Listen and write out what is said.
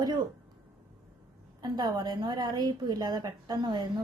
ഒരു എന്താ പറയുന്ന ഒരറിയിപ്പും ഇല്ലാതെ പെട്ടെന്ന് വരുന്നു.